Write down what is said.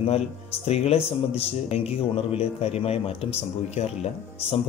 എന്നാൽ സ്ത്രീകളെ സംബന്ധിച്ച് ലൈംഗിക ഉണർവിൽ കാര്യമായ മാറ്റം സംഭവിക്കാറില്ല.